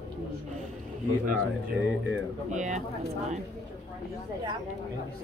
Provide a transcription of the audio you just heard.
EIAM. Yeah, that's fine.